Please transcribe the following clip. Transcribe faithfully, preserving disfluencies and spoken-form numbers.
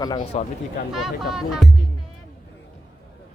กำลังสอนวิธีการบวชให้กับลูกกิน